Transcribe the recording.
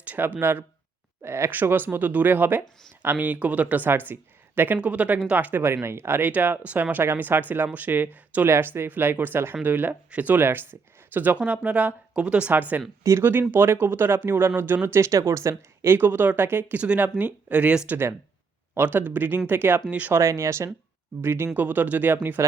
আপনার 100 গজ মতো দূরে হবে আমি কবুতরটা ছাড়ছি। দেখেন কবুতরটা কিন্তু আসতে পারি নাই। আর এইটা 6 মাস আগে আমি ছাড়ছিলাম, সে চলে আসছে, ফ্লাই করছে, আলহামদুলিল্লাহ সে চলে আসছে। সো যখন আপনারা কবুতর ছাড়ছেন, দীর্ঘদিন পরে কবুতর আপনি উড়ানোর জন্য চেষ্টা করছেন, এই কবুতরটাকে কিছুদিন আপনি রেস্ট দেন, অর্থাৎ ব্রিডিং থেকে আপনি সরায় নিয়ে আসেন। ব্রিডিং কবুতর যদি আপনি ফ্লাই